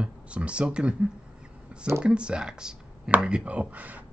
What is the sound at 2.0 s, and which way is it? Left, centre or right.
Speech, right.